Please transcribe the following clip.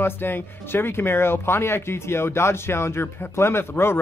Mustang, Chevy Camaro, Pontiac GTO, Dodge Challenger, Plymouth Road.